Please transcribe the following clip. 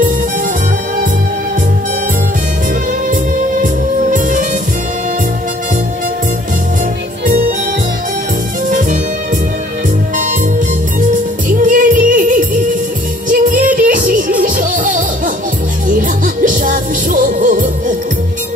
今夜的星河依然闪烁。